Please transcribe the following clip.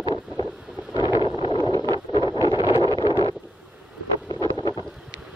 (no speech)